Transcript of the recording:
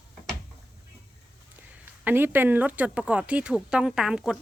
อันนี้เป็นรถจดประกอบที่ถูกต้องตามกฎ